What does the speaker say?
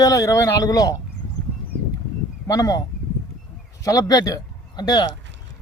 2024లో మనము సెలబ్రేట్ అంటే.